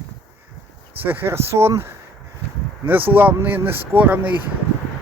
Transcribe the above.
Це Херсон, незламний, нескорений.